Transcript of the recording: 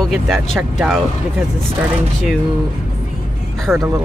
We'll get that checked out because it's starting to hurt a little.